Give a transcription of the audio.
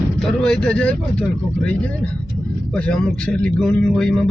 તરવાઈ તો જાય, પણ તોય કોક રહી જાય ને. પછી અમુક છેલ્લી ગોણીયું હોય એમાં.